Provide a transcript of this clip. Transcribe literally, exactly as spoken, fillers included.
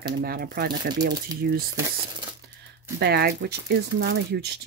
Gonna matter. I'm probably not gonna be able to use this bag, which is not a huge